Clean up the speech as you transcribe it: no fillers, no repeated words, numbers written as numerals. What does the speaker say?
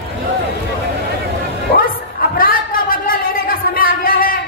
उस अपराध का बदला लेने का समय आ गया है।